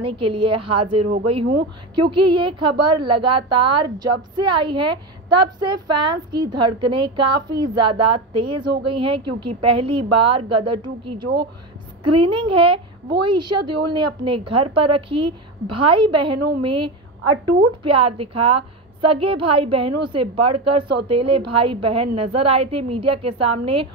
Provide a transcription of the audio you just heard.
के लिए हाजिर हो गई हूँ, क्योंकि ये खबर लगातार जब से आई है तब से फैंस की धड़कनें काफ़ी ज़्यादा तेज़ हो गई हैं, क्योंकि पहली बार गदर 2 की जो स्क्रीनिंग है वो ईशा देओल ने अपने घर पर रखी। भाई बहनों में अटूट प्यार दिखा, सगे भाई बहनों से बढ़कर सौतेले भाई बहन नजर आए थे मीडिया के सामने।